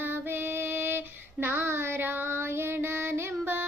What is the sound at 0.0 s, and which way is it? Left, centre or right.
Female singing, right.